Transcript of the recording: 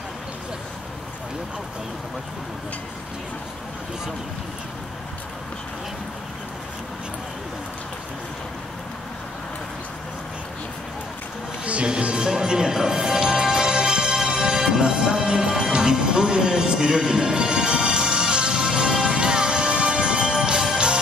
70 сантиметров. Наставник Виктория Серегина.